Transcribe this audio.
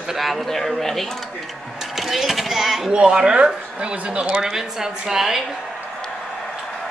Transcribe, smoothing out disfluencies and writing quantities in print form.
It out of there already. What is that? Water that was in the ornaments outside.